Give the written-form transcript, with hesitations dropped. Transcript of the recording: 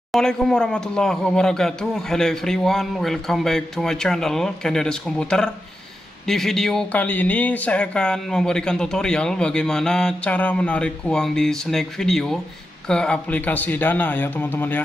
Assalamualaikum warahmatullahi wabarakatuh. Hello everyone, welcome back to my channel Kendedes Komputer. Di video kali ini saya akan memberikan tutorial bagaimana cara menarik uang di Snack Video ke aplikasi Dana ya teman-teman ya.